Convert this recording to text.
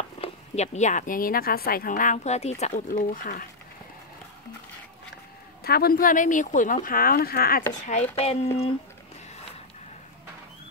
หยาบๆอย่างนี้นะคะ ใส่ข้างล่างเพื่อที่จะอุดรูค่ะ ถ้าเพื่อนๆไม่มีขุยมะพร้าวนะคะ อาจจะใช้เป็น